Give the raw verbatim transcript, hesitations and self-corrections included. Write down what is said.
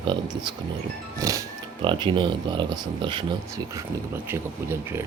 తీసుకున్నారు. ప్రాచీన ద్వారకా సందర్శన, శ్రీకృష్ణునికి ప్రత్యేక పూజలు చేయడం.